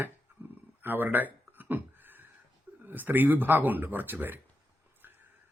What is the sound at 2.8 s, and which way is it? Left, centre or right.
Speech, right.